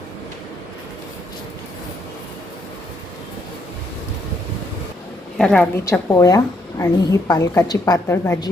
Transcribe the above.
ह्या रागीच्या पोळ्या आणि ही पालकाची पातळ भाजी.